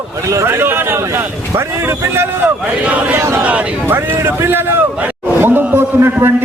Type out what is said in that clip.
బడియుడు పిల్లలు, బడియుడు పిల్లలు. ముందుకు పోతున్నటువంటి.